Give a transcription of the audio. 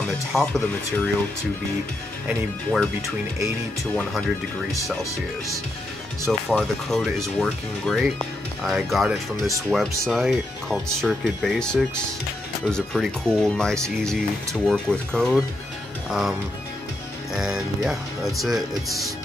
On the top of the material to be anywhere between 80 to 100 degrees Celsius. So far the code is working great. I got it from this website called CircuitBasics. It was a pretty cool, nice, easy to work with code. And yeah, that's it. It's